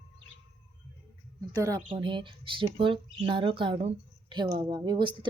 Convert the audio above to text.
नंतर आपण हे श्रीफळ नारळ काढून ठेवावा व्यवस्थित.